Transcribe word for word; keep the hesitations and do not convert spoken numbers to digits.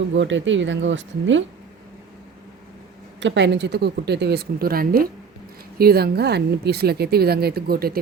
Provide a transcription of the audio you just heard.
Goat అయితే ఈ విధంగా వస్తుంది. ఇట్లా పైనుంచి అయితే ఒక కుట్టు అయితే వేసుకుంటూ రండి. ఈ విధంగా అన్ని పీసులకైతే ఈ విధంగా అయితే గోటు అయితే.